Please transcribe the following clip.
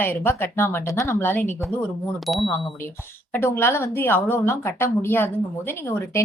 ரூபாய் கட்டினா மட்டும் தான் நம்மளால இன்னைக்கு வந்து ஒரு 3 பவுன் வாங்க முடியும். பட் உங்களால வந்து அவ்வளோலாம் கட்ட முடியாதுங்கும் போது நீங்க ஒரு 10